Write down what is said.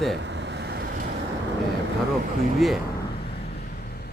네, 바로 그 위에.